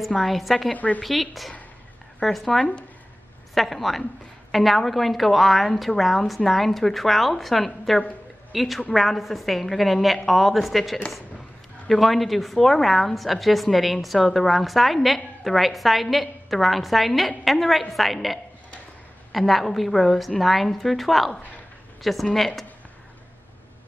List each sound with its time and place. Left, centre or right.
0.2 s a woman's voice: centre
0.7 s a woman's voice: left
1.0 s a woman's voice: centre